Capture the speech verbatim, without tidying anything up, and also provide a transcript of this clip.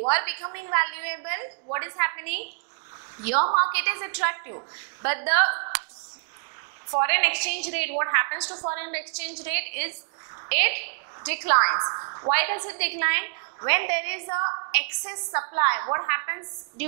You are becoming valuable. What is happening? Your market is attractive, but the foreign exchange rate, what happens to foreign exchange rate is it declines. Why does it decline? When there is a excess supply, what happens?